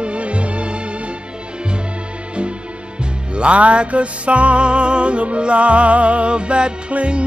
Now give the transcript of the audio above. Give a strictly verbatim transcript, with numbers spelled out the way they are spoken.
Like a song of love that clings.